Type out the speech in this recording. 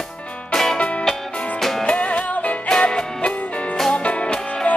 He's been howling at the moon from the witching.